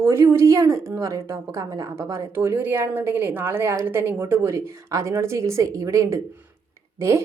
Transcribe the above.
തൊലി ഉരിയാണ് എന്ന് പറയും കേട്ടോ. അപ്പോൾ കമല അപ്പോൾ പറയും, തൊലി ഉരിയാണെന്നുണ്ടെങ്കിലേ നാളെ രാവിലെ തന്നെ ഇങ്ങോട്ട് പോര്, അതിനുള്ള ചികിത്സ ഇവിടെയുണ്ട്. ദേ.